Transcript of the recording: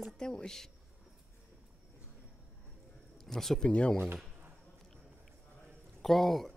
Até hoje. Na sua opinião, Ana, qual